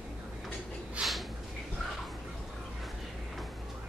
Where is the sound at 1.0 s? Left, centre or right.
Right.